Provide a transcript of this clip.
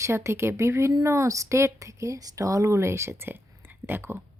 থেকে, বিভিন্ন স্টেট থেকে স্টলগুলো এসেছে। দেখো।